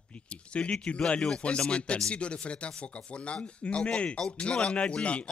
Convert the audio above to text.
Celui qui doit aller au fondamental. Texte dɔ de fana t'a fɔ k'a fɔ na. Mais nous on a dit.